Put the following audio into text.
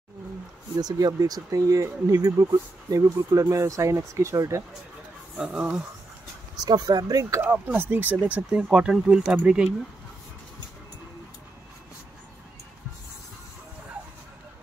जैसे कि आप देख सकते हैं ये navy blue colour में साइनेक्स की शर्ट है। इसका फैब्रिक आप नज़दीक से देख सकते हैं, cotton twill fabric है ये।